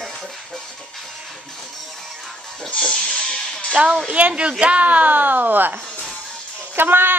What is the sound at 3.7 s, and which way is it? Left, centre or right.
A woman's voice, right.